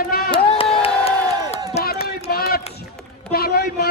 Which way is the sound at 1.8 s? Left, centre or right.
Left.